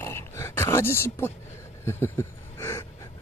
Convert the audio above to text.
カジシっぽい。